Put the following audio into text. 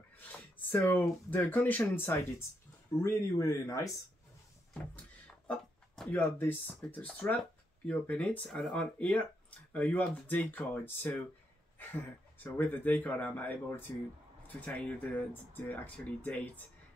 So the condition inside it's really, really nice. Up, you have this little strap, you open it, and on here you have the date card. So so with the date card I'm able to tell you the actually date.